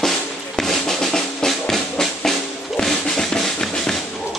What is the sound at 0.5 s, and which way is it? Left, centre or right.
Drum, centre.